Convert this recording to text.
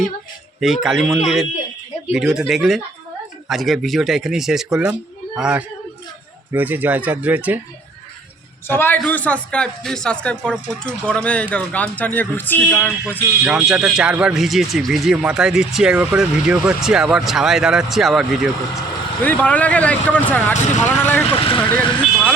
এই কালী মন্দিরের ভিডিওতে দেখলে। আজকের ভিডিওটা এখানেই শেষ করলাম। আর রয়েছে জয়চাঁদ রয়েছে। সবাই do subscribe, please subscribe করো। প্রচুর গরমে এই দেখো গামছা নিয়ে ঘুরছি, কারণ প্রচুর। গামছাটা চারবার ভিজিয়েছি, ভিজিয়ে মাথায় দিচ্ছি, একবার করে ভিডিও করছি, আবার ছাওয়ায় দাঁড়াচ্ছি, আবার ভিডিও করছি। যদি ভালো লাগে like comment sir, আর যদি ভালো না লাগে করতে হবে, ঠিক আছে? যদি ভালো।